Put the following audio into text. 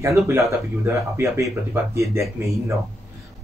කැඳවපු වෙලාවත් අපි කිව්වා අපි අපේ ප්‍රතිපත්තියේ දැක්මේ ඉන්නවා.